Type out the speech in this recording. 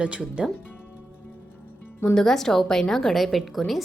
చూద్దాం. ముందుగా స్టవ్ పైన కడాయి పెట్టుకొని